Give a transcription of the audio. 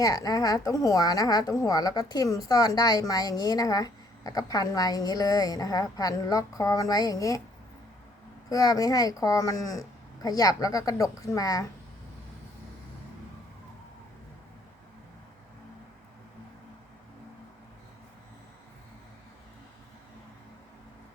เนี่ยนะคะตรงหัวนะคะ ตรงหัวแล้วก็ทิ่มซ่อนได้มาอย่างนี้นะคะ แล้วก็พันมาอย่างนี้เลยนะคะ พันล็อกคอมันไว้อย่างนี้ เพื่อไม่ให้คอมันขยับแล้วก็กระดกขึ้นมา